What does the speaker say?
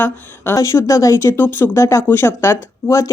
शुद्ध गाईचे तूप सुद्धा टाकू शकतात व.